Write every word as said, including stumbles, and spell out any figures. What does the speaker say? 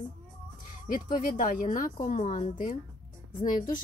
Відповідає на команди. З нею дуже